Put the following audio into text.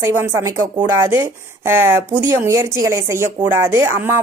அசைவம் சமைக்கக்கூடாது, புதிய முயற்சிகளை செய்யக்கூடாது. அம்மா.